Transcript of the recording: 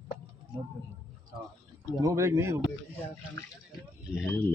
No break नहीं। ये है।